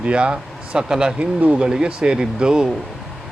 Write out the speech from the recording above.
ಸಕಲ ಹಿಂದೂಗಳಿಗೆ ಸೇರಿದ್ದು.